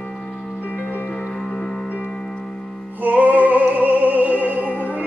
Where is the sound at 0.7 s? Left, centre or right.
Left.